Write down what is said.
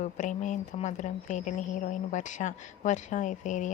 Prema Entha Madhuram serial heroine Varsha. Varsha ఈ serial.